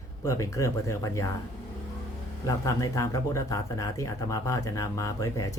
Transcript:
เพื่อเป็นเครื่องประเทืองปัญญา หลักธรรมในทางพระพุทธศาสนาที่อาตมาภาพจะนำมาเผยแผ่